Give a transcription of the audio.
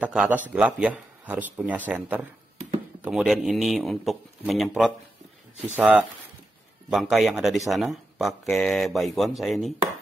Kita ke atas gelap ya, harus punya senter. Kemudian ini untuk menyemprot sisa bangkai yang ada di sana pakai baygon saya ini.